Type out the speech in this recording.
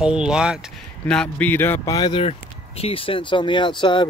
Whole lot, not beat up either. KeySense on the outside.